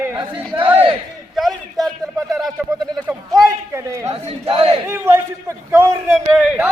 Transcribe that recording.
నశించాలి. విద్యార్థుల పట్ల రాష్ట్ర ప్రభుత్వ నిర్లక్ష్యం వైఖరి. ఈ వైసీపీ గవర్నమెంట్.